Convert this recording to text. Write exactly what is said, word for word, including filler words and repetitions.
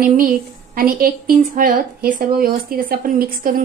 मीठ आणि एक पिंच हळद हे सर्व व्यवस्थित असं आपण मिक्स करून.